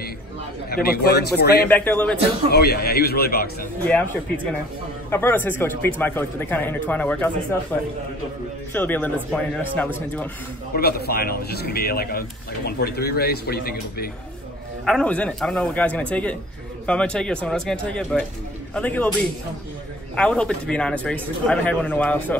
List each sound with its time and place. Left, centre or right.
0.7 s speech: left
1.7 s speech: centre
2.5 s speech: left
3.8 s speech: centre
10.8 s speech: left
14.9 s speech: centre
20.2 s speech: centre